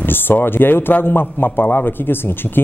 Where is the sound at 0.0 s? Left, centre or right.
Left.